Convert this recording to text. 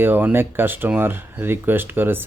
অনেক customer request করেছে।